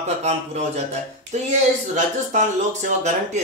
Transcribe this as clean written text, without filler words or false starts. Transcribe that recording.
आपका काम पूरा हो जाता है। तो ये इस राजस्थान लोक सेवा गारंटी।